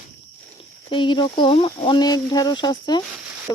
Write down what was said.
তো এইরকম অনেক ঢেঁড়স আছে।